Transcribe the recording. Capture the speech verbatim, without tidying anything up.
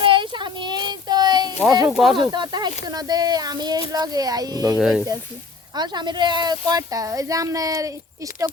এই স্বামী তো এই অসুখ, অসুখ। তো হাইতো না দে, আমি এই লগে আই লগে আই. করতেছি। আমার স্বামীর কয়টা ওই যে আপনার স্ট্রোক।